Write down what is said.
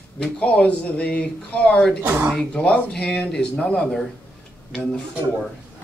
Because the card in the gloved hand is none other than the 4.